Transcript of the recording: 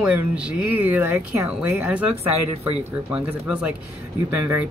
OMG, like, I can't wait. I'm so excited for you, group one, because it feels like you've been very